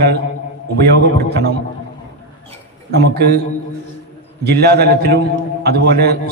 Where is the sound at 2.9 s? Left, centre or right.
Right.